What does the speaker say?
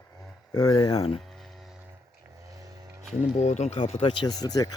Öyle yani. Şimdi bu odun kapıda kesilecek.